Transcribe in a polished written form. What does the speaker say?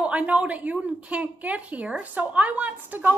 I know that you can't get here, so I wants to go